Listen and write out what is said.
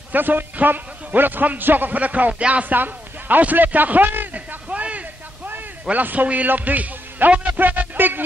So we come, we just come juggle for the crowd, you understand? House later, come. Well, that's how we love do it. Now we're going to play them big.